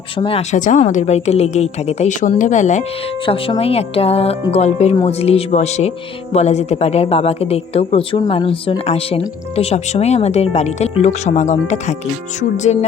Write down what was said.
সবসময় আসা যাওয়া আমাদের বাড়িতে লেগেই থাকে। তাই সন্ধেবেলায় সবসময়ই একটা গল্পের মজলিস বসে বলা যেতে পারে। আর বাবাকে দেখতেও প্রচুর মানুষজন আসেন, তো সবসময় আমাদের বাড়িতে লোক সমাগমটা থাকে। সূর্যের।